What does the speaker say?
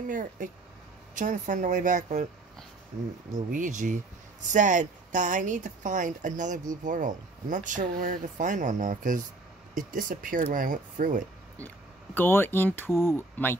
I'm here, like, trying to find a way back, but Luigi said that I need to find another blue portal. I'm not sure where to find one now, because it disappeared when I went through it. Go into my